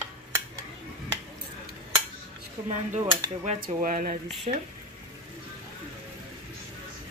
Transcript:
Kikomando waffe bwatyo waalabise.